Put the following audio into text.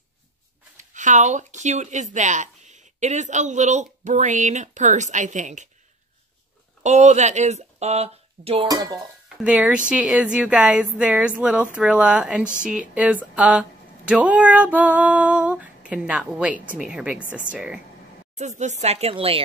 How cute is that? It is a little brain purse, I think. Oh, that is adorable. There she is, you guys. There's little Thrilla, and she is adorable. Cannot wait to meet her big sister. This is the second layer.